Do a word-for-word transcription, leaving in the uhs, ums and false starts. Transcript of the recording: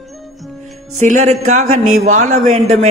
சிலருக்காக நீ வாழ வேண்டும்.